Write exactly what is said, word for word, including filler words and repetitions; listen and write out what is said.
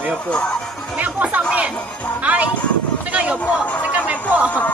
没有破，没有破上面。阿姨，这个有破，这个没破。